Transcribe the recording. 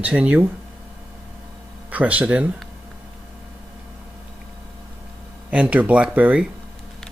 Continue. Press it in. Enter BlackBerry.